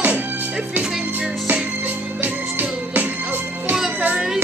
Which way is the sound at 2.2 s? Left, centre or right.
Right.